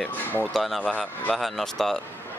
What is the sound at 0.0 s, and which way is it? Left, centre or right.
Speech, left.